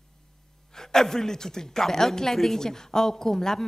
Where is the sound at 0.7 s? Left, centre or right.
Centre.